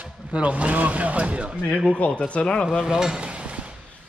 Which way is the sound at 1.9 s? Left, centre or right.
Left.